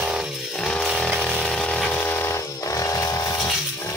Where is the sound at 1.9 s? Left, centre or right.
Left.